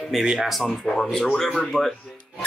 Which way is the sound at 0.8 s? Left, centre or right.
Centre.